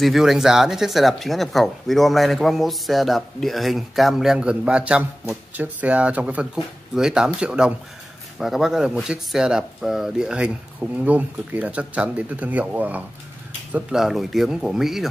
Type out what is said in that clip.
Review đánh giá những chiếc xe đạp chính hãng nhập khẩu. Video hôm nay này các bác mẫu xe đạp địa hình Cam Len gần 300, một chiếc xe trong cái phân khúc dưới 8 triệu đồng. Và các bác đã được một chiếc xe đạp địa hình khung nhôm cực kỳ là chắc chắn đến từ thương hiệu rất là nổi tiếng của Mỹ rồi.